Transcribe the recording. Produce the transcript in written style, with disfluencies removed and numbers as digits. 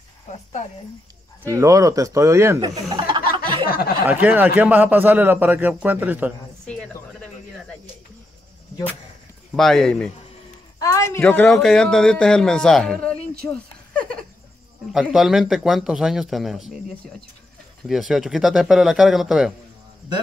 Rastaria. Sí. Loro, te estoy oyendo. ¿A quién vas a pasarle para que cuente la historia? Sí, el amor de mi vida, la Jamie. Yo. Bye, Amy. Ay, mira, yo creo que ya entendiste el mensaje. Relinchosa. Actualmente, ¿cuántos años tenés? 18. 18. Quítate el pelo de la cara que no te veo.